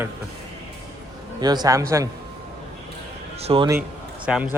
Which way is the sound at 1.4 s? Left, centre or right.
Centre.